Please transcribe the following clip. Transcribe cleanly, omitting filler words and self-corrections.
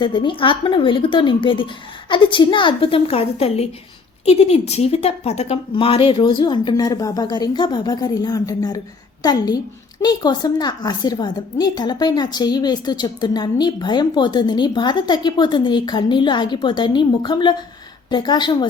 నీ ఆత్మను వెలుగుతో నింపేది. అది చిన్న అద్భుతం కాదు తల్లి, ఇది నీ జీవిత పథకం మారే రోజు అంటున్నారు బాబాగారు. ఇంకా బాబాగారు ఇలా అంటున్నారు, తల్లి, నీ కోసం నా ఆశీర్వాదం. నీ తలపై నా చెయ్యి వేస్తూ చెప్తున్నాను, నీ భయం పోతుంది, నీ బాధ తగ్గిపోతుంది, నీ కన్నీళ్ళు ఆగిపోతాయి, నీ ముఖంలో ప్రకాశం.